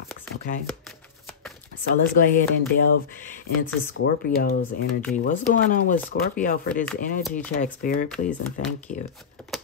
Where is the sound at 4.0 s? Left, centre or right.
Left.